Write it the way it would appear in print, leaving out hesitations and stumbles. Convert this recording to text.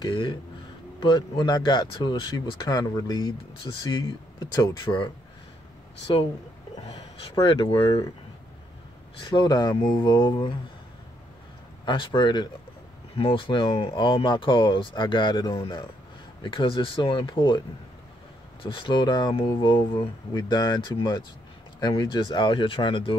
Scared. But when I got to her, she was kind of relieved to see the tow truck. So spread the word. Slow down, move over. I spread it mostly on all my cars. I got it on now because it's so important to slow down, move over. We dying too much, and we just out here trying to do.